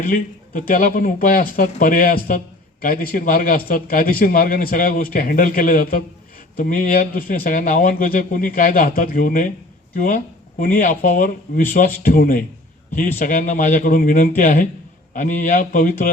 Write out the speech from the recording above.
घडली तर त्याला पण उपाय असतात, पर्याय असतात, कायदेशीर मार्ग असतात. कायदेशीर मार्गाने सगळ्या गोष्टी हँडल केल्या जातात. तर मी या दृष्टीने सगळ्यांना आवाहन करतो, कोणी कायदा हातात घेऊ नये किंवा कोणी अफवावर विश्वास ठेवू नये, ही सगळ्यांना माझ्याकडून विनंती आहे. आणि या पवित्र.